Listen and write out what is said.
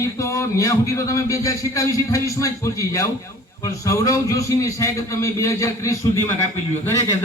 તો ત્યાં સુધી તો તમે 2027-28માં જ પહોંચી જાઓ, પણ સૌરવ જોશીની સાઈડ તમે 2030 સુધીમાં કાપી લ્યો દરેકે.